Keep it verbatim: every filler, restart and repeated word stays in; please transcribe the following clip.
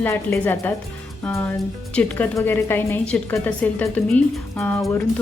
लाटले जातात. चिटकत वगैरे काही नाही. चिटकत असेल तर तुम्ही वरून.